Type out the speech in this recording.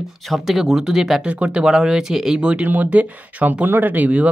সবথেকে গুরুত্ব দিয়ে প্র্যাকটিস করতে বলা রয়েছে এই বইটির মধ্যে। সম্পূর্ণটা রিভিউ।